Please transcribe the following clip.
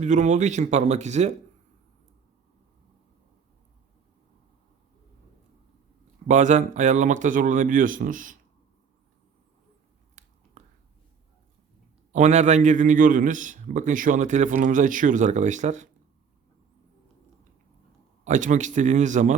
Bir durum olduğu için parmak izi bazen ayarlamakta zorlanabiliyorsunuz. Ama nereden girdiğini gördünüz. Bakın şu anda telefonumuzu açıyoruz arkadaşlar. Açmak istediğiniz zaman.